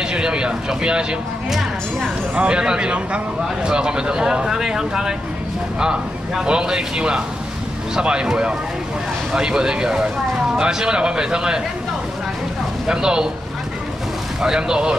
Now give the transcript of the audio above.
收啥物啊？上边仔收。啊，等者。番麦汤好啊。香的香的。啊，无拢可以收啦，300伊卖哦。啊，伊卖得起来。来，先来番麦汤的。盐豆有。啊，盐豆好。